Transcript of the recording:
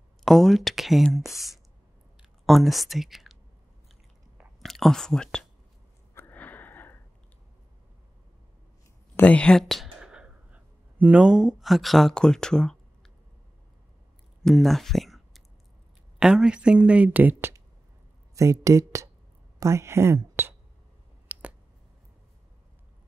Old cans on a stick of wood. They had no Agrarkultur, nothing. Everything they did, they did by hand.